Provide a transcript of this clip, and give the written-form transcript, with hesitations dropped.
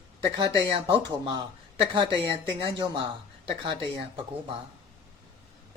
တခါတရံ ဘောက်ထော်မှာ၊ တခါတရံ သင်္ကန်းကျွန်းမှာ၊ တခါတရံ ပဲခူးမှာ။